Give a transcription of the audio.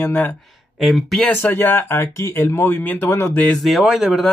Empieza ya aquí el movimiento. Bueno, desde hoy de verdad.